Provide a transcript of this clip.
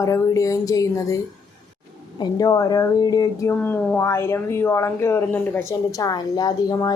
ഓരോ വീഡിയോയും ചെയ്യുന്നത്. എന്റെ ഓരോ വീഡിയോയ്ക്കും 3000 വ്യൂയോളം കയറുന്നുണ്ട്. പക്ഷേ എന്റെ ചാനൽ അധികമായി.